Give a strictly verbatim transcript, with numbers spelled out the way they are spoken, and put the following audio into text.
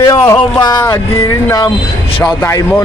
অবাগির নাম সদাই মন।